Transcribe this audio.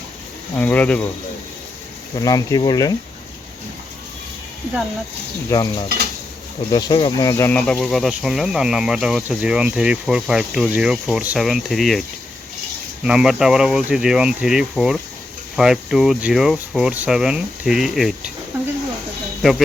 আমি বলে দেবো। তো নাম কি বললেন? জান্নাত। জান্নাত। তো দর্শক, আপনারা জান্নাত আপুর কথা শুনলেন। তার নাম্বারটা হচ্ছে 01345204738। নাম্বারটা আবারও বলছি, 01345204738। আমি কিছু বলতে চাই। তো।